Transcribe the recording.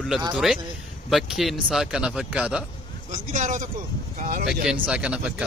Mul'atu ture. Bakkeen isaa kana fakkaata. Bakkeen isaa kana fakkaata.